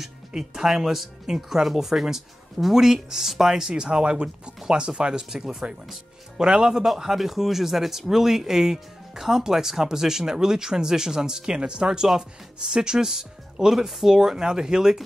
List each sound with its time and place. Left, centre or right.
0.4 s speech: centre
3.7 s speech: right
5.3 s speech: right
6.8 s speech: centre
9.4 s speech: centre
14.1 s speech: right